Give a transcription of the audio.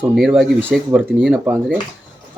So ನೇರವಾಗಿ ವಿಷಯಕ್ಕೆ ಬರ್ತೀನಿ. ಏನಪ್ಪ ಅಂದರೆ,